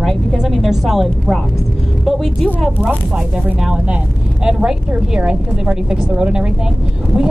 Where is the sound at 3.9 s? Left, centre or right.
Centre.